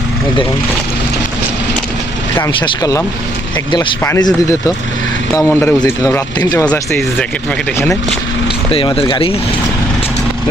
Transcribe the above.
দেখুন, কাম শেষ করলাম। এক গ্লাস পানি যদি দিত তা মনটারে বুঝাইতে। রাত 3টে বাজে আসছে। এই যে জ্যাকেট ম্যাকেট এখানে, তো এই আমাদের গাড়ি।